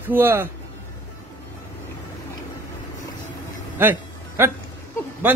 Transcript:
हुआ। हट।